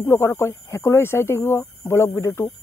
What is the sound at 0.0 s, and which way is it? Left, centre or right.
Speech, left.